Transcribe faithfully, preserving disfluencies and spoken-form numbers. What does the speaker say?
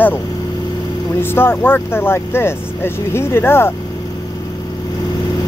Metal. When you start work, they're like this. As you heat it up,